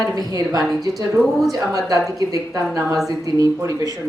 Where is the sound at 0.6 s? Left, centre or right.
Centre.